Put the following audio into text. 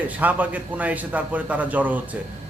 শাহবাগের কোনায় এসে তারপরে তারা জড়ো হচ্ছে।